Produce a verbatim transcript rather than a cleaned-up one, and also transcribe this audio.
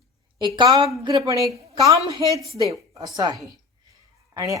एकाग्रपणे काम हेच देव असं आहे. आणि.